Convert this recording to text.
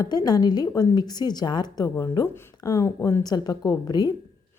ಮತ್ತು ನಾನಿಲ್ಲಿ ಒಂದು ಮಿಕ್ಸಿ ಜಾರ್ ತೊಗೊಂಡು ಒಂದು ಸ್ವಲ್ಪ ಕೊಬ್ಬರಿ.